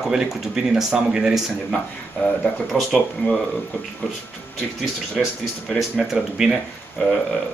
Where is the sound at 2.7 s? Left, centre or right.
Centre.